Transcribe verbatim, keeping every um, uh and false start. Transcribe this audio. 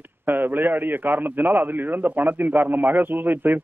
அஹ், விளையாடிய காரணத்தினால் அதில் இழந்த பணத்தின் காரணமாக சூசைட் செய்து.